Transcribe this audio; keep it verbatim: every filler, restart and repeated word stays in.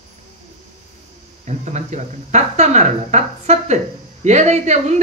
ఎంత మంచి వాక్యం. తత్ అన్నారు, తత్ సత్, ఏదైతే ఉంది.